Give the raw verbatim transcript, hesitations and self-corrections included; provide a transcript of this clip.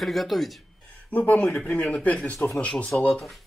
Готовить. Мы помыли примерно пять листов нашего салата.